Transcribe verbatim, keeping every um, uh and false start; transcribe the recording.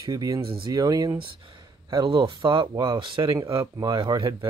Tubians and Zeonians. Had a little thought while I was setting up my hardhead.